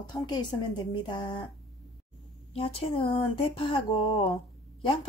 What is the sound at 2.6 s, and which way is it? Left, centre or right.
A woman's voice, centre.